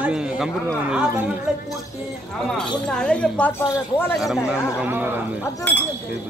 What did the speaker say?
Computer வந்து இது பண்ணுங்க. கூட்டி உன்னை அழகை பார்ப்பாத போல அரை மணி நேரம், முக்கால் மணி நேரம் அது மாதிரி. மற்ற விஷயம். இது.